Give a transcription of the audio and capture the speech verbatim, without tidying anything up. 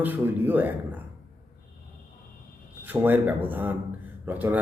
শৈলীও এক না। সময়ের ব্যবধান, রচনার।